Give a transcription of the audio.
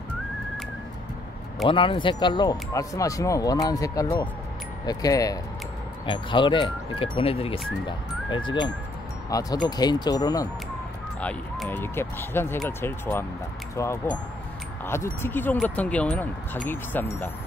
원하는 색깔로 말씀하시면 원하는 색깔로 이렇게 가을에 이렇게 보내드리겠습니다. 그래서 지금 저도 개인적으로는 이렇게 빨간색을 제일 좋아합니다. 좋아하고 아주 특이종 같은 경우에는 가격이 비쌉니다.